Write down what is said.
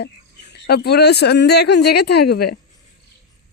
পুরো সন্ধে এখন জেগে থাকবে।